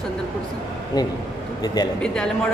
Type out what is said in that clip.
संदलपुर से। नहीं, विद्यालय। विद्यालय मॉडल।